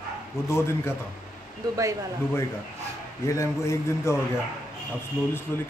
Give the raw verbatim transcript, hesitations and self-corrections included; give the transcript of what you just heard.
वो दो दिन का था। दुबई वाला। दुबई का। ये टाइम को एक दिन का हो गया। अब स्लोली स्लोली।